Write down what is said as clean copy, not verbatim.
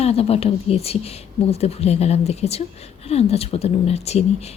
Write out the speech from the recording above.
আদা বাটাও দিয়েছি, বলতে ভুলে গেলাম, দেখেছো। আর আন্দাজ মতো নুন আর চিনি।